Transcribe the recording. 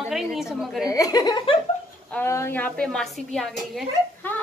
नहीं चमक रहे। यहाँ पे मासी भी आ गई है।